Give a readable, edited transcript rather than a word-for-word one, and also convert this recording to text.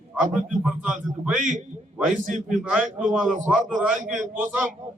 అభివృద్ధి పరచాల్సింది పోయి వైసీపీ నాయకులు వాళ్ళ స్వార్థ రాజకీయం కోసం.